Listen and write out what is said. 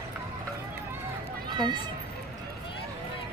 Guys.